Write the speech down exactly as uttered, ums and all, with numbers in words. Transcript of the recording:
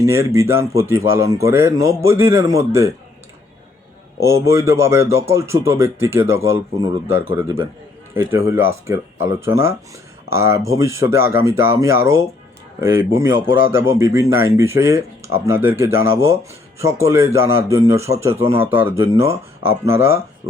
আইনের বিধান প্রতিপালন করে নব্বই দিনের মধ্যে অবৈধভাবে দখলচ্যুত ব্যক্তিকে দখল পুনরুদ্ধার করে দিবেন। এটা হলো আজকের আলোচনা। আর ভবিষ্যতে আগামীতে আমি আরও এই ভূমি অপরাধ এবং বিভিন্ন আইন বিষয়ে আপনাদেরকে জানাবো। সকলে জানার জন্য, সচেতনতার জন্য আপনারা।